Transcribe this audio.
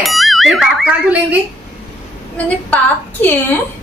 तेरे पाप कहाँ धुलेंगे? मैंने पाप किए हैं?